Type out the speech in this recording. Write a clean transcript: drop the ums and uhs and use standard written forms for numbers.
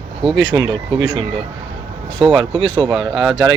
খুবই সুন্দর, খুবই সুন্দর, সোভার, খুবই সোভার। আর যারা